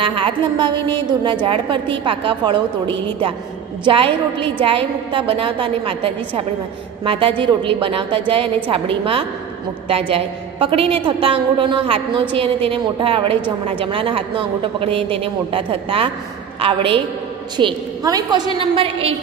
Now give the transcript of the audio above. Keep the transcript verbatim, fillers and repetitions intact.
હાથ લંબાવીને દૂરના ઝાડ પરથી પાકા ફળો તોડી લીધા. જાય રોટલી જાય મૂકતા બનાવતા અને માતાજી છાબડીમાં, માતાજી રોટલી બનાવતા જાય અને છાબડીમાં મૂકતા જાય. પકડીને થતા અંગૂઠોનો હાથનો છે અને તેને મોટા આવડે જમણા, જમણાના હાથનો અંગૂઠો પકડીને તેને મોટા થતા આવડે છે. હવે question number eight.